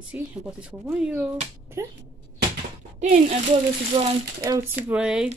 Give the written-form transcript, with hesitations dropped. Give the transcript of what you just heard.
See, I bought it for €1. Okay. Then I bought this brand healthy bread.